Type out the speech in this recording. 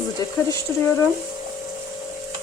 Hızlıca karıştırıyorum.